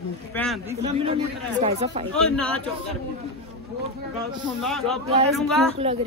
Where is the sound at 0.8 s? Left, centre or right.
Centre.